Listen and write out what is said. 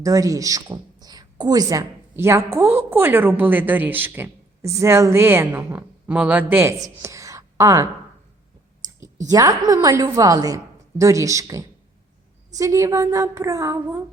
Доріжку. Кузя, якого кольору були доріжки? Зеленого. Молодець. А як ми малювали доріжки? Зліва направо.